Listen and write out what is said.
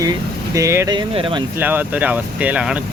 ഇതേടെന്ന് വരെ മനസ്സിലാവാത്തൊരവസ്ഥയിലാണ്.